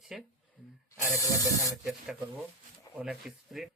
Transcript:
আর একবার দেখানোর চেষ্টা করব, অনেক স্পিড।